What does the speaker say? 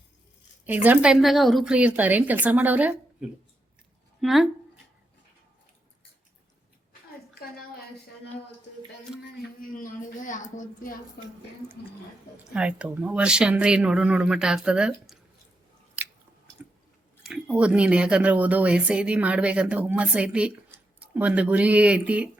Exam ಟೈಮ್ದಾಗ ಅವರು free ಇರ್ತಾರೆ ಏನು ಕೆಲಸ ಮಾಡೋರು? ಇಲ್ಲ. ಹಾಂ. ಅದಕ್ಕೆ ನಾವು ವರ್ಷ ಓದ್ತಿರ್ತಾನೆ, ಹಿಂಗೆ ನೋಡಿದ್ರೆ ಯಾಕೆ ಓದ್ತಿ, ಯಾಕೆ ಓದ್ತಿ ಅಂತ ಹಂಗೆ ಮಾಡ್ತಾರೆ. ಆಯ್ತು ಅಮ್ಮ, ವರ್ಷ ಅಂದರೆ ಏನು ನೋಡು ನೋಡು ಮಟ್ಟ ಆಗ್ತದ. ಓದ್ ನೀನು, ಯಾಕಂದ್ರೆ ಓದೋ ವಯಸ್ಸೈತಿ, ಮಾಡ್ಬೇಕಂತ ಹುಮ್ಮಸ್ಸು ಐತಿ, ಒಂದು ಗುರಿ ಐತಿ.